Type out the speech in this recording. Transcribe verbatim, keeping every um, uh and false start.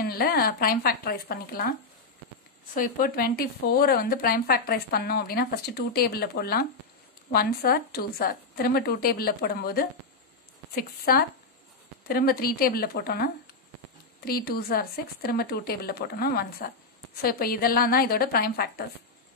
Prime factorise பண்ணிக்கலாம். So இப்போ twenty ஃபோரை வந்து ப்ரைம் ஃபேக்டரைஸ் பண்ணோம் அப்படின்னா ஃபஸ்ட்டு டூ டேபிளில் போடலாம். One sir two sir. திரும்ப டூ டேபிளில் போடும்போது சிக்ஸ் சார். திரும்ப த்ரீ டேபிளில் போட்டோம்னா three two sir six. திரும்ப டூ டேபிளில் போட்டோம்னா one sir. So இப்போ இதெல்லாம் தான் இதோட ப்ரைம் ஃபேக்டர்ஸ்.